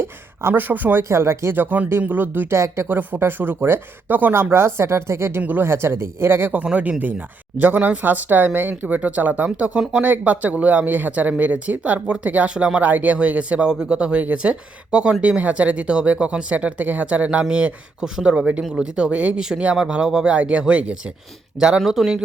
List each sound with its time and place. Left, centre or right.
0.0 s a sound: right
0.7 s speech: right
1.0 s speech: right
1.5 s speech: right
2.5 s speech: right
2.9 s speech: right
4.4 s speech: right
5.4 s speech: right
5.6 s speech: right
7.6 s speech: right
13.7 s speech: centre
18.0 s speech: centre
21.8 s speech: centre